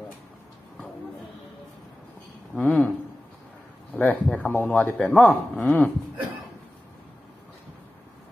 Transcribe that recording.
Le, hiai kha mounu a di pen maw.